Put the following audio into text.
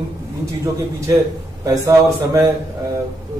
इन चीजों के पीछे पैसा और समय।